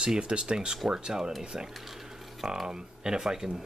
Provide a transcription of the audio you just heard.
See if this thing squirts out anything. And if I can